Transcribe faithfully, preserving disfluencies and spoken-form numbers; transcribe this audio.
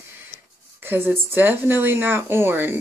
'Cause it's definitely not orange.